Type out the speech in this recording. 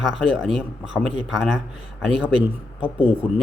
ระเขาเรียกอันนี้เขาไม่ใช่พระนะ อันนี้เขาเป็นพ่อปู่ขุน